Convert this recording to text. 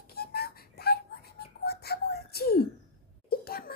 নাও, তারপর আমি কথা বলছি। এটা।